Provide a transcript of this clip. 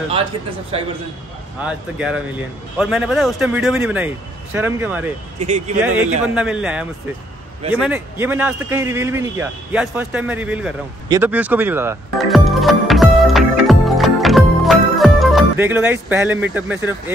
आज कितने सब्सक्राइबर्स हैं? आज तो 11 मिलियन। और मैंने पता है उस टाइम वीडियो भी नहीं बनाई शर्म के मारे कि एक ही बंदा मिलने आया मुझसे। ये मैंने आज तक कहीं रिवील भी नहीं किया, ये आज फर्स्ट टाइम मैं रिवील कर रहा हूँ। ये तो पीयूष को भी नहीं पता था। देख लो गाइस, पहले मीटअप में सिर्फ।